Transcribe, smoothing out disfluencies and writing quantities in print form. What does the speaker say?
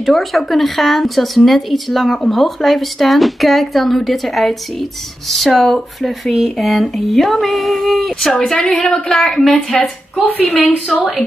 Door zou kunnen gaan, zodat ze net iets langer omhoog blijven staan. Kijk dan hoe dit eruit ziet. Zo fluffy en yummy. Zo, we zijn nu helemaal klaar met het koffiemengsel. Ik